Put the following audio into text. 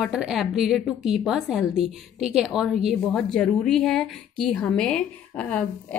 Water every day to keep us healthy. ठीक है, और ये बहुत ज़रूरी है कि हमें।